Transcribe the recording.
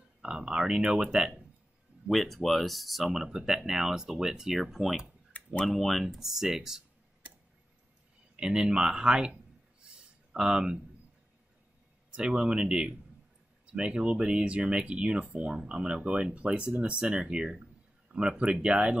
I already know what that width was, so I'm going to put that now as the width here, 0.116. And then my height, tell you what I'm going to do. To make it a little bit easier, make it uniform, I'm going to go ahead and place it in the center here. I'm going to put a guideline.